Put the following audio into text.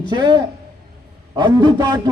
అందుబాటులో.